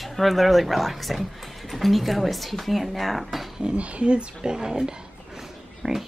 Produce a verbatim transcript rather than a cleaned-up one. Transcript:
We're literally relaxing. Nico is taking a nap in his bed right